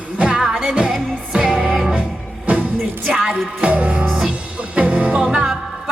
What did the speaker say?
인간의 냄새 늘 짜릿해. 씻고 뜯고.